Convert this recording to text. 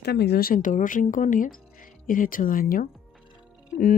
Está metiéndose en todos los rincones y se ha hecho daño.